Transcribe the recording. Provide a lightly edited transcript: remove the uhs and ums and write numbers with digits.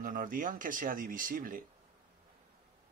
Nos digan que sea divisible,